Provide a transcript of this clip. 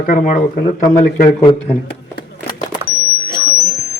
ಸಹಕಾರ ಮಾಡಬೇಕೆಂದು ತಮ್ಮಲ್ಲಿ ಕೇಳಿಕೊಳ್ಳುತ್ತೇನೆ.